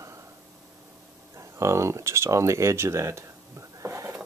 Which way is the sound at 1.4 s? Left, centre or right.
Right.